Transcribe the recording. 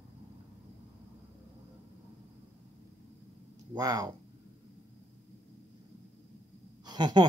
Wow.